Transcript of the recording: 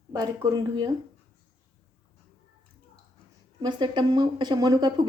बारीक करून घेऊया. मस्त टम्म अशा मनुका.